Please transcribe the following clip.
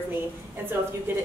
Me. And so if you get it